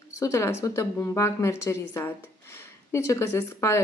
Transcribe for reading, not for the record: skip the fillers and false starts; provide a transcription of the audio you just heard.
100% bumbac mercerizat. Zice că se spală.